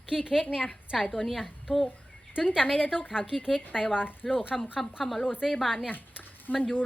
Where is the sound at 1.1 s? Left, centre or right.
Centre.